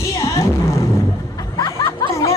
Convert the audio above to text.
เหรอ ตายแล้ว